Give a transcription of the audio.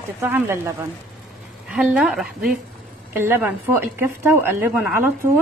طعم للبن. هلا رح ضيف اللبن فوق الكفتة وقلبهم على طول.